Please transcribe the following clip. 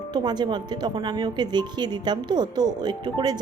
তো মাঝে মধ্যে, তখন আমি ওকে দেখিয়ে দিতাম। তো তো একটু করে।